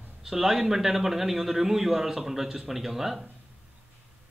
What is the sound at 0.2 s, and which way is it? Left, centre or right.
A man's voice, centre.